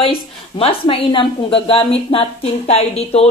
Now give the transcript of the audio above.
Mas mainam kung gagamit natin tayo dito.